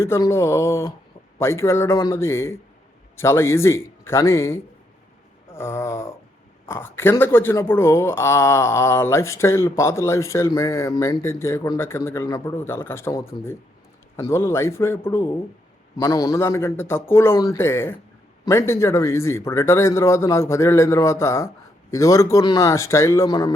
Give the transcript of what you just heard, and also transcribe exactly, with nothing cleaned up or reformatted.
జీవితంలో పైకి వెళ్ళడం అన్నది చాలా ఈజీ. కానీ కిందకు వచ్చినప్పుడు ఆ లైఫ్ స్టైల్, పాత లైఫ్ స్టైల్ మే మెయింటైన్ చేయకుండా కిందకి వెళ్ళినప్పుడు చాలా కష్టం అవుతుంది. అందువల్ల లైఫ్లో ఎప్పుడు మనం ఉన్నదానికంటే తక్కువలో ఉంటే మెయింటైన్ చేయడం ఈజీ. ఇప్పుడు రిటైర్ అయిన తర్వాత, నాకు పదేళ్ళు అయిన తర్వాత, ఇదివరకు ఉన్న స్టైల్లో మనం.